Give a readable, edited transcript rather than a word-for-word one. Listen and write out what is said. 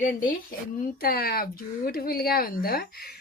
చూడండి ఎంత బ్యూటిఫుల్గా ఉందో.